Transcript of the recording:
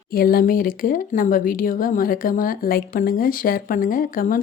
எல்லாமே இருக்குது. நம்ம வீடியோவை மறக்காமல் லைக் பண்ணுங்கள், ஷேர் பண்ணுங்கள், கமெண்ட்.